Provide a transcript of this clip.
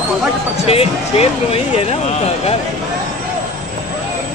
क्षेत्र वही है ना उनका घर।